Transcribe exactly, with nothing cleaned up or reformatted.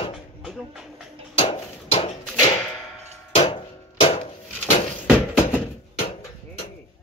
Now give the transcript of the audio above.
그죠? 오케이.